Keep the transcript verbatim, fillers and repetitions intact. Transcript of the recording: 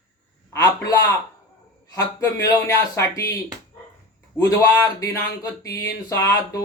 आपला हक्क मिळवण्यासाठी बुधवार दिनांक तीन सात दोन.